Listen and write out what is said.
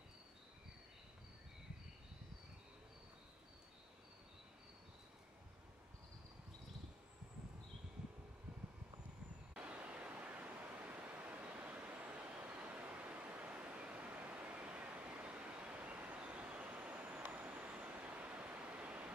(no speech)